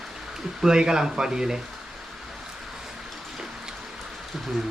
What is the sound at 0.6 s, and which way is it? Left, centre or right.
Speech, centre.